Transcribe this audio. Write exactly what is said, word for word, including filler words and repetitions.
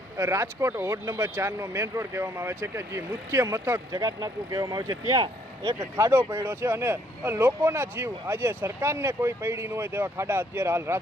Rajkot ward number ચારનો main road કહેવામાં આવે છે કે જે મુખ્ય મથક જગાતનાકું કહેવામાં આવે છે, ત્યાં એક ખાડો પડ્યો છે અને લોકોના જીવ આજે સરકારને કોઈ પડી ન હોય તેવા ખાડા અત્યારે હાલ.